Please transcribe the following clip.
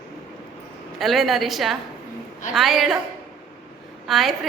ಅಲ್ವೇನಾ Harisha? Hi ಹೇಳು, hi.